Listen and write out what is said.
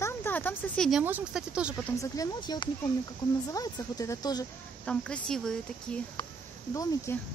Там, да, там соседи. А можем, кстати, тоже потом заглянуть. Я вот не помню, как он называется. Вот это тоже там красивые такие домики.